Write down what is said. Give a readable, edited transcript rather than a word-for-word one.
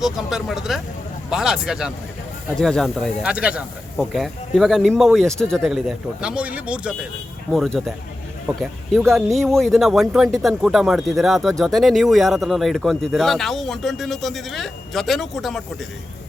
Compare ಮಾಡಿದ್ರೆ ಬಹಳ ಅಜಗಜಾಂತರ ಇದೆ. ಅಜಗಜಾಂತರ ಇದೆ. ಅಜಗಜಾಂತರ. ಓಕೆ, ಇವಾಗ ನಿಮ್ಮವು ಎಷ್ಟು ಜೊತೆಗಳಿದೆ ಟೋಟಲ್? ನಮ್ಮ ಇಲ್ಲಿ ಮೂರು ಜೊತೆ ಇದೆ. ಮೂರು ಜೊತೆ. ಓಕೆ, ಇವಾಗ ನೀವು ಇದನ್ನ 120 ತನಕ ಕೂಟ ಮಾಡ್ತಿದ್ದೀರಾ ಅಥವಾ ಜೊತೆನೇ ನೀವು ಯಾರ ಹತ್ರನಾರ ಇಟ್ಕೊಂತಿದ್ದೀರಾ? ಇಲ್ಲ, ನಾವು 120ನೂ ತಂದಿದೀವಿ, ಜೊತೆನೂ ಕೂಟ ಮಾಡ್ಕೊಟ್ಟಿದೀವಿ.